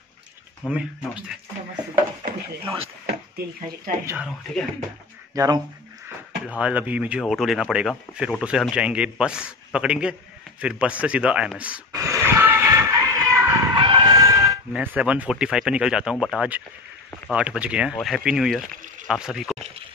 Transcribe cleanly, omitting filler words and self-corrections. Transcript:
Mummy नमस्ते। नमस्ते। नमस्ते। जा रहा हूँ, ठीक है, जा रहा हूँ। फिलहाल अभी मुझे ऑटो लेना पड़ेगा, फिर ऑटो से हम जाएंगे, बस पकड़ेंगे, फिर बस से सीधा IMS। मैं 7:45 पे निकल जाता हूँ, बट आज 8 बज गए हैं। और happy new year आप सभी को।